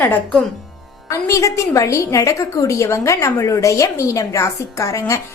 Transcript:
நடக்கும். ஆன்மீகத்தின் வழி நடக்கக்கூடியவங்க நம்மளுடைய மீனம் ராசிக்காரங்க.